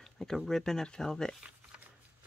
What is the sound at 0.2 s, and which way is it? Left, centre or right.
Speech, centre.